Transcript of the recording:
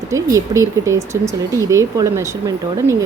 எப்படி இருக்குது டேஸ்ட்டுன்னு சொல்லிட்டு இதே போல் மெஷர்மெண்ட்டோடு நீங்கள்.